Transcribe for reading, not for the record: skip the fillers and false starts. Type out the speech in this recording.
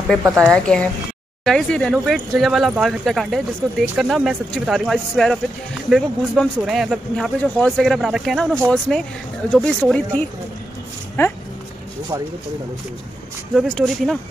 पे बताया गया है। गाइस ये रेनोवेट जलियांवाला बाग हत्याकांड है, जिसको देख कर ना मैं सच्ची बता रही हूँ, I swear of it, मेरे को गूज़बम्प्स हो रहे हैं। मतलब यहाँ पे जो हॉल्स वगैरह बना रखे हैं ना, उन हॉल्स में जो भी स्टोरी थी, है जो भी स्टोरी थी ना।